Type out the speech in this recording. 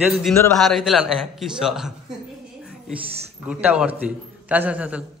ଯେହେତୁ ଦିନରେ ବାହାର ହେଇଥିଲା ନା, କିସ ଇସ୍ ଗୋଟା ଭର୍ତ୍ତି। ଚାଲ ଚାଲ ଚାଲ ଚାଲ।